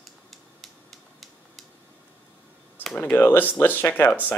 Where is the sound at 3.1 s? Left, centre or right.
Left.